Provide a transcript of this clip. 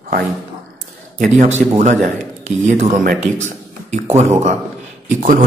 5। यदि आपसे बोला जाए कि ये दोनों मैट्रिक्स इक्वल होगा, इक्वल।